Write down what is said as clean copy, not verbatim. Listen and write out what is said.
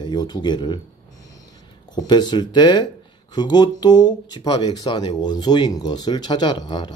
요 두 개를 곱했을 때 그것도 집합 X 안에 원소인 것을 찾아라.